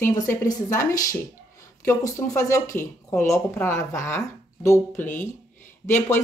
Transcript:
Sem você precisar mexer. Porque eu costumo fazer o quê? Coloco pra lavar, dou play, depois.